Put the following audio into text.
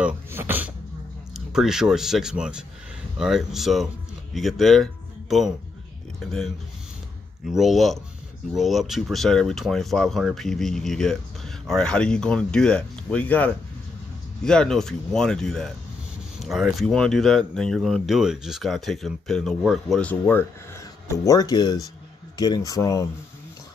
I'm pretty sure it's 6 months. All right, so you get there, boom, and then you roll up. You roll up 2% every 2,500 PV you get. All right, how are you going to do that? Well, you gotta know if you want to do that. All right, if you want to do that, then you're going to do it. Just got to take and put in the work. What is the work? The work is getting from